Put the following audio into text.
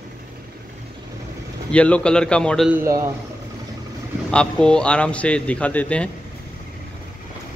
Yellow colour का model आपको आराम से दिखा देते हैं।